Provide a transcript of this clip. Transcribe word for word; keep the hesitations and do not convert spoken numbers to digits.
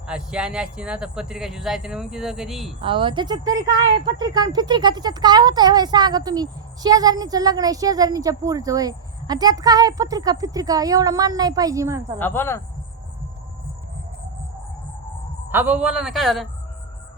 आज शहाणी असती ना तर पत्रिका जायचं नाही मग तिथं कधी. अहो, त्याच्यात तरी काय आहे, पत्रिका आणि फित्रिका, त्याच्यात काय होत आहे होय सांगा तुम्ही. शेजारणीचं लग्न आहे, शेजारणीच्या पोरीचं होय, आणि त्यात काय आहे पत्रिका फित्रिका, एवढा मान नाही पाहिजे माणसाला. हा बोला ना. हा भाऊ बोला ना, काय झालं?